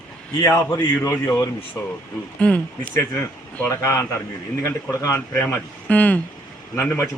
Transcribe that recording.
ఈ ఆఫర్ ఈ రోజు ఎవరు మిస్ అవ్వద్దు. మిస్ చేసిన కొడక అంటారు మీరు, ఎందుకంటే కొడక అంటే ప్రేమ అది. నన్ను మర్చి.